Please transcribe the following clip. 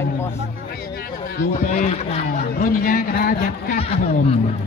យូរពេកបាទរុញអាជ្ញាកណ្ដាលយ៉ាត់កាត់ក្រហម។